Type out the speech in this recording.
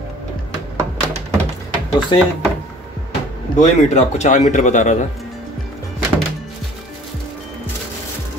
दोस्तों ये 2 ही मीटर, आपको 4 मीटर बता रहा था।